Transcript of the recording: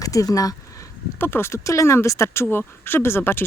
Aktywna. Po prostu tyle nam wystarczyło, żeby zobaczyć.